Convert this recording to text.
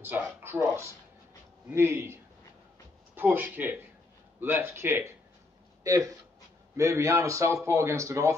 Side, cross, knee, push kick, left kick. If maybe I'm a southpaw against an